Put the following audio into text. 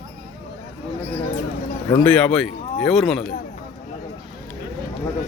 2.50. ఏ ఊరు మనది?